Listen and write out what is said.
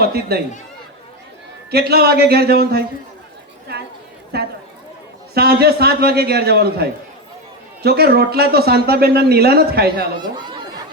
હોતી જ નહીં. કેટલા વાગે ઘેર જવાનું થાય છે? 7 વાગે. સાંજે 7 વાગે ઘેર જવાનું થાય. જોકે રોટલા તો શાંતાબેનના નીલાન જ ખાય છે આ લોકો.